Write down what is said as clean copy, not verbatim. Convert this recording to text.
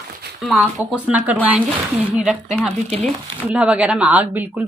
माँ को कुछ ना करवाएंगे, यहीं रखते हैं अभी के लिए। चूल्हा वगैरह में आग बिल्कुल।